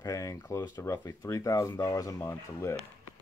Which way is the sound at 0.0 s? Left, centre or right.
Left.